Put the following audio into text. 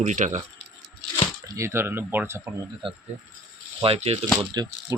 20 টাকা। এই ধরনের বড় ছাপার মধ্যে থাকছে হোয়াইটের মধ্যে।